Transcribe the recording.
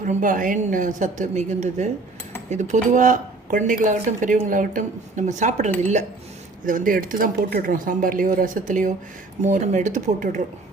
ரொம்ப அயன் சத்து மிகுந்தது. இது பொதுவாக குழந்தைகளாகட்டும் பெரியவங்களாகட்டும் நம்ம சாப்பிட்றது இல்லை. இதை வந்து எடுத்து தான் போட்டுடுறோம். சாம்பார்லேயோ ரசத்துலேயோ மோர் நம்ம எடுத்து போட்டுடுறோம்.